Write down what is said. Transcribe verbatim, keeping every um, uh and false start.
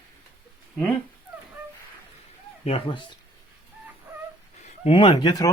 Hı? Yaklaştır. Umman getir.